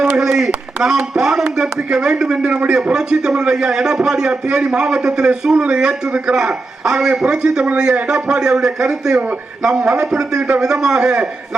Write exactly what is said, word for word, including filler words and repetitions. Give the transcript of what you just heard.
அவர்களை நாம் பாடம் கற்பிக்க வேண்டும் என்று நம்முடைய புரட்சி தமிழர் ஐயா எடப்பாடியார் தேனி மாவட்டத்திலே சூளுரை ஏற்றிருக்கிறார். ஆகவே புரட்சி தமிழர் ஐயா எடப்பாடி அவருடைய கருத்தை நாம் வளப்படுத்துகின்ற விதமாக.